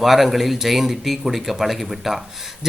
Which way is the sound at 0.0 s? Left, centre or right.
Centre.